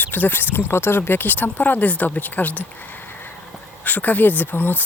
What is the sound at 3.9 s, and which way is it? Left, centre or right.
Speech, left.